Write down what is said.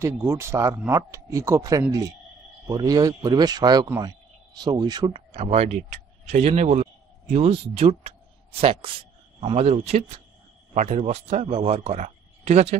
Goods are not eco friendly, পরিবেশ সহায়ক নয়। So we should avoid it. সেই জন্যই বললাম, use jute sacks, আমাদের উচিত পাটের বস্তা ব্যবহার করা। ঠিক আছে।